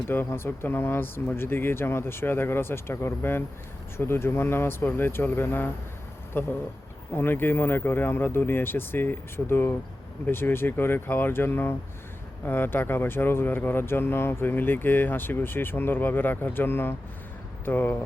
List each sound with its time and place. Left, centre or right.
0.1 s speech: left